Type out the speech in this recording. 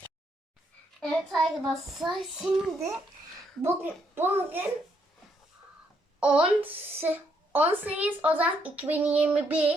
Evet arkadaşlar, şimdi bugün 18 Ocak 2021.